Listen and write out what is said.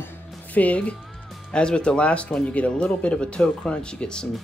Fig. As with the last one, you get a little bit of a toe crunch. You get some